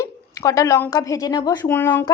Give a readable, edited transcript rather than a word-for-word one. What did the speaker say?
কটা লঙ্কা ভেজে নেবো, শুকনো লঙ্কা।